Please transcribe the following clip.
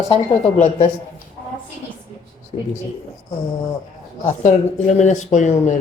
Saan po ito blood test? CBC. CBC. After ilang minutes po yung